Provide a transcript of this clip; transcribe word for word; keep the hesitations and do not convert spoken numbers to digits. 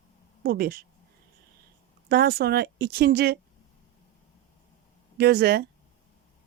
Bu bir. Daha sonra ikinci göze.